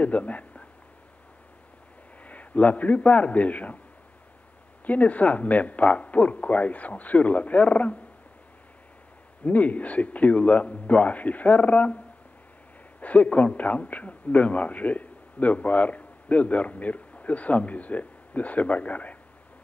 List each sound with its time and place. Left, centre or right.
0.0 s speech: left
2.2 s a man's voice: left
4.8 s a man's voice: left
9.4 s a man's voice: left
13.0 s a man's voice: left